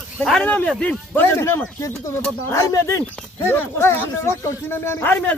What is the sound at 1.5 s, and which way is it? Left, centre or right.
Speech, left.